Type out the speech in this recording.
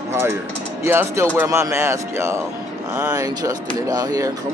Higher. Yeah, I still wear my mask, y'all. I ain't trusting it out here. Come.